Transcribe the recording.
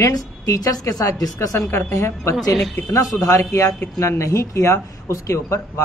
Parents teachers के साथ discussion करते हैं, बच्चे ने कितना सुधार किया कितना नहीं किया उसके ऊपर।